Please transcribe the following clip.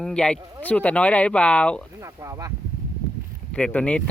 ใหญ่สู้ตาน้อยได้หรือเปล่า น้ำหนักกว่าปะ แต่ตัวนี้